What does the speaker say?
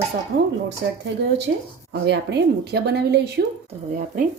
આપણો લોટ સેટ થઈ ગયો છે. હવે આપણે મુઠિયા બનાવી લઈશું. તો હવે આપણે